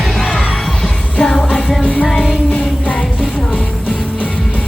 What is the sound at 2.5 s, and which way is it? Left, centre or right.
Music, left.